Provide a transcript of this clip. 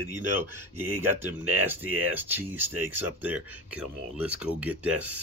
You know, you got them nasty ass cheesesteaks up there. Come on, let's go get that.